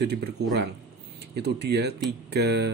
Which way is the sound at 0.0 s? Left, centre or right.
Right.